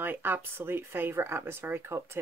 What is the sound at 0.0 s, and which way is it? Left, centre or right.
Speech, right.